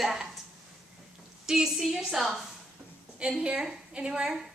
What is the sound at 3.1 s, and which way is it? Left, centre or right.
A woman's voice, centre.